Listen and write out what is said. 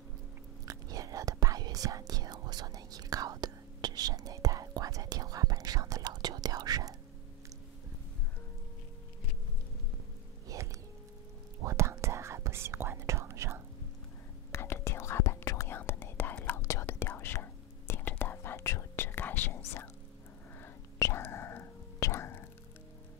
炎热的8月夏天，我所能依靠的只剩那台挂在天花板上的老旧吊扇。夜里，我躺在还不习惯的床上，看着天花板中央的那台老旧的吊扇，听着它发出吱嘎声响，转啊转啊。